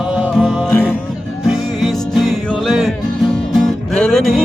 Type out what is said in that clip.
বৃষ্টি হলে ভেবে।